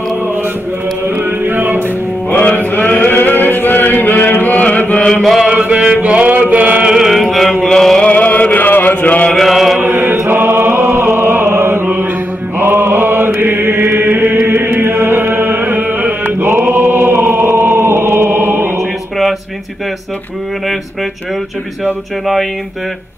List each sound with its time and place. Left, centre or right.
1.0 s music: right
2.5 s chant: left
5.4 s music: right
5.9 s chant: right
6.9 s chant: centre
8.0 s a sound: left
9.3 s chant: centre
9.8 s mantra: right
10.3 s chant: right
12.5 s mantra: right
13.4 s chant: right
22.2 s speech: centre